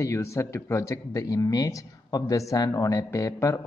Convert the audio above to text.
User to project the image of the sun on a paper.